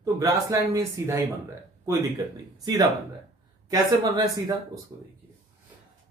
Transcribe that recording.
तो ग्रासलैंड में सीधा ही बन रहा है, कोई दिक्कत नहीं, सीधा बन रहा है। कैसे बन रहा है सीधा, उसको देखिए।